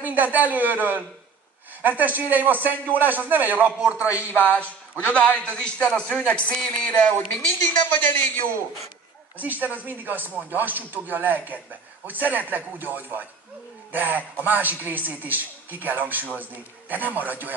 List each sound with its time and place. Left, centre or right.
0.0 s a man's voice: right
4.4 s speech: centre
9.4 s a man's voice: right